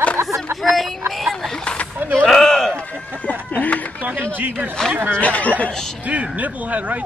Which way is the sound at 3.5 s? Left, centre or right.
Left.